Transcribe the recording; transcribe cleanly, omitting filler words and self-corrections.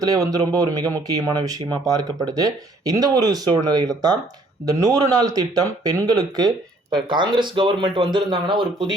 வந்து ரொம்ப ஒரு மிக முக்கியமான விஷயமா பார்க்கப்படுது. இந்த ஒரு சூழ்நிலையில தான் இந்த 100 நாள் திட்டம் பெண்களுக்கு இப்போ காங்கிரஸ் கவர்மெண்ட் வந்திருந்தாங்கன்னா ஒரு புதிய